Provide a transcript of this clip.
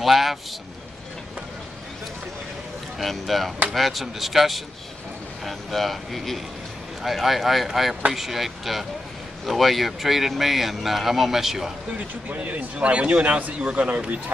Laughs, and we've had some discussions, and I appreciate the way you have treated me, and I'm gonna miss you all. In July, when you announced that you were going to retire.